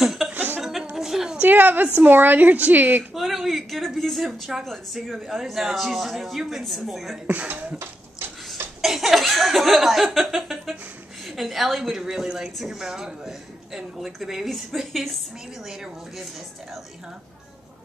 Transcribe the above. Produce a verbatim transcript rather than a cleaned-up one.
Do you have a s'more on your cheek? Why don't we get a piece of chocolate and stick it on the other side? She's just a No, I don't human think that's a s'more. good idea. It's like And Ellie would really like to come out She would. and lick the baby's face. Maybe later we'll give this to Ellie, huh?